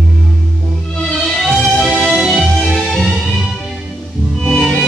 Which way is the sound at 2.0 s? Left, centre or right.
Centre.